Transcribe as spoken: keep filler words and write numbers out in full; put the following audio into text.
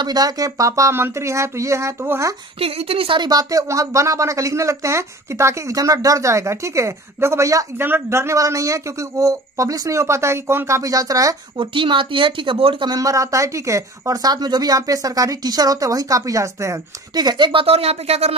विधायक है, पापा मंत्री हैं, तो ये हैं तो वो हैं, ठीक है। इतनी सारी बातें वहां बना बना कर लिखने लगते हैं कि ताकि एग्जामिनर डर जाएगा, ठीक है। देखो भैया एग्जामिनर डरने वाला नहीं है, क्योंकि वो पब्लिश नहीं हो पाता है कि कौन कॉपी जांच रहा है, वो टीम आती है, ठीक है, बोर्ड का मेंबर आता है, ठीक है, और साथ में जो भी यहाँ पे सरकारी टीचर होते हैं वही कॉपी जांचते हैं, ठीक है। एक बात और यहाँ पे क्या करना।